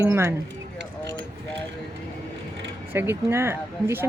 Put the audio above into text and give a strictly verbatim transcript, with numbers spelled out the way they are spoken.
Man. Sa gitna, hindi siya.